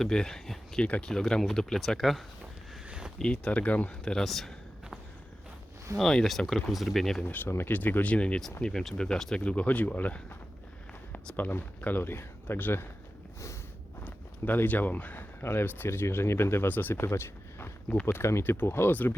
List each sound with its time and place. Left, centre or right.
0.0 s speech: centre
0.8 s speech: left
1.0 s speech: centre
2.8 s a sound: centre
3.2 s speech: centre
6.0 s speech: centre
7.3 s speech: left
8.1 s speech: centre
9.4 s speech: left
11.3 s speech: left
14.0 s speech: left
17.0 s a sound: left
18.0 s speech: left